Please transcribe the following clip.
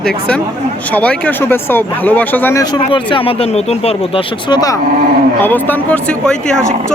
দেখছেন সবাইকে শুভেচ্ছা ও ভালোবাসা জানিয়ে শুরু করছে আমাদের নতুন পর্ব। দর্শক শ্রোতা, অবস্থান করছি ঐতিহাসিক।